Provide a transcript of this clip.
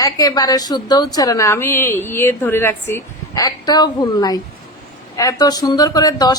একেবারে শুদ্ধ উচ্চারণে আমি ইয়ে ধরে রাখছি, একটাও ভুল নাই। এত সুন্দর করে 10।